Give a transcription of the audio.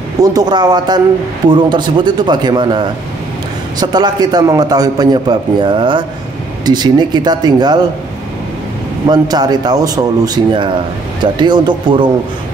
Untuk rawatan burung tersebut itu bagaimana? Setelah kita mengetahui penyebabnya, di sini kita tinggal mencari tahu solusinya. Jadi untuk burung